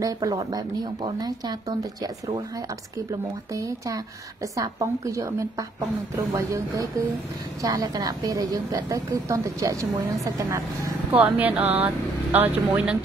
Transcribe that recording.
ដេប្រឡត់បែបនេះបងប្អូនណាចាទន់ត្រជាក់ស្រួលហើយអត់ស្គីបលមាស់ទេចាដោយសារប៉ុងគឺយើងអត់មានប៉ះប៉ុងនឹងទ្រូងរបស់យើងទេគឺចាលក្ខណៈពេលដែលយើងពាក់ទៅគឺទន់ត្រជាក់ជាមួយនឹងសាច់កណាត់ក៏អត់មានជាមួយនឹង។